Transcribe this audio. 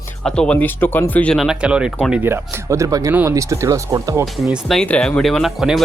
ಅಥವಾ ಒಂದಿಷ್ಟು ಕನ್ಫ್ಯೂಷನನ್ನು ಕೆಲವರು ಇಟ್ಕೊಂಡಿದ್ದೀರಾ, ಅದ್ರ ಬಗ್ಗೆನೂ ಒಂದಿಷ್ಟು ತಿಳಿಸ್ಕೊಡ್ತಾ ಹೋಗ್ತೀನಿ. ಸ್ನೇಹಿತರೆ, ವಿಡಿಯೋವನ್ನು ಕೊನೆ.